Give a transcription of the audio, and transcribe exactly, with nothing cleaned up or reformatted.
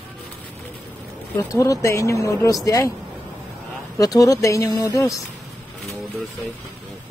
Hurot-hurot da inyong noodles di ay. Hurot-hurot da inyong noodles. Ang noodles ay.